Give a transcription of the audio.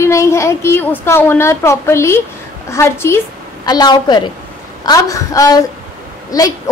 नहीं है कि उसका ओनर प्रॉपरली हर चीज़ अलाउ करे। अब लाइक।